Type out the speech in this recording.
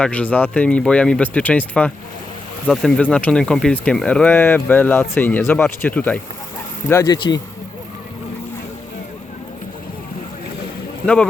Także za tymi bojami bezpieczeństwa, za tym wyznaczonym kąpieliskiem rewelacyjnie. Zobaczcie tutaj. Dla dzieci. No po